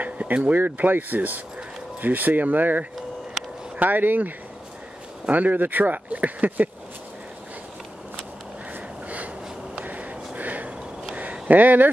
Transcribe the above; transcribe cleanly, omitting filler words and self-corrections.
In weird places. As you see them there, hiding under the truck. And there's